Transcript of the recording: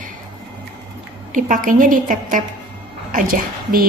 Dipakainya di tap-tap aja, di